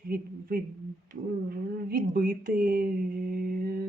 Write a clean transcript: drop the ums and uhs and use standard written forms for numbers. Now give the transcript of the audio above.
Відбити.